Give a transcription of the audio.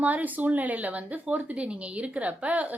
மாதிரி சூழ்நிலையில வந்து ஃபோர்த் டே நீங்கள் இருக்கிறப்ப.